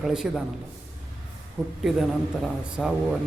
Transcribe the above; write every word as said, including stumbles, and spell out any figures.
ಕಳಿಸಿದಾನಲ್ಲ. ಹುಟ್ಟಿದ ನಂತರ ಸಾವು.